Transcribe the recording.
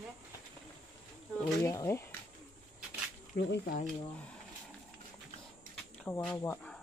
Uya eh. Luoy kayo. Kawawa.